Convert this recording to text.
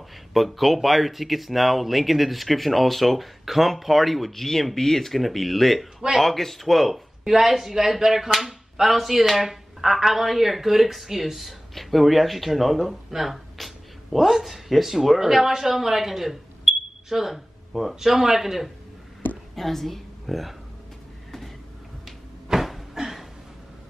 But go buy your tickets now. Link in the description also. Come party with GMB. It's gonna be lit. Wait. August 12th. You guys better come. If I don't see you there, I want to hear a good excuse. Wait, were you actually turned on though? No. What? Yes, you were. Okay, I want to show them what I can do. Show them. What? Show them what I can do. You want to see? Yeah.